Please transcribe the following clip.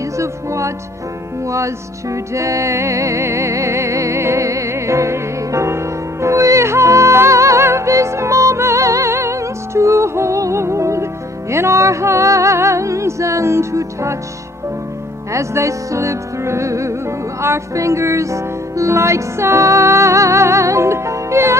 Of what was today. We have these moments to hold in our hands and to touch as they slip through our fingers like sand.